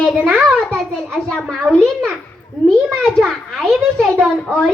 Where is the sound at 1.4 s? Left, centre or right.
Centre.